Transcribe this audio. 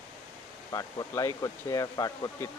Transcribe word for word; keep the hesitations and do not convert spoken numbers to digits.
ฝากกดไลค์กดแชร์ฝากกดติด